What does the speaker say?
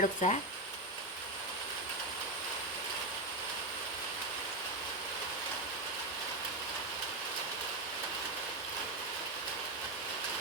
Luksa.